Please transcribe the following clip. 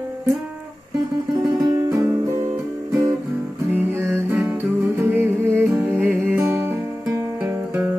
නිය ඇතුලේ.